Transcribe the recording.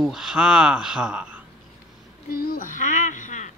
Ha ha. Goo ha ha.